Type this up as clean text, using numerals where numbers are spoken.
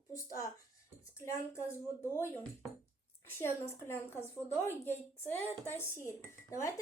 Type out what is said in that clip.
Пуста склянка з водою. Ще одна склянка з водою, яйце та сіль. Давайте.